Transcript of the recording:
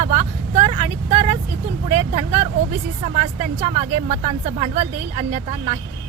हवा तर आणि तरच इथून पुढे धनगर ओबीसी समाज त्यांच्या मागे मतांचं भांडवल देईल, अन्यथा नाही.